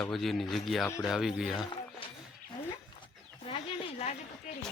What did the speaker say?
વજીરની જગ્યા આપણે આવી ગયા. લાગે નહીં, લાગે તો.